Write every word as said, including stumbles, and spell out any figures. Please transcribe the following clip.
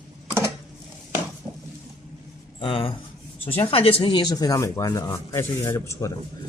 嗯，首先焊接成型是非常美观的啊，焊接成型还是不错的。